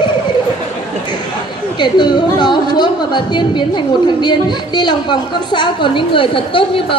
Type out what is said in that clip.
Kể từ hôm đó, Phú ông và bà Tiên biến thành một thằng điên, đi lòng vòng khắp xã, còn những người thật tốt như bà.